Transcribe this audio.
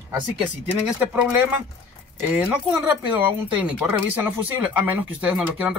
Así que si tienen este problema, no acudan rápido a un técnico, revisen los fusibles, a menos que ustedes no lo quieran.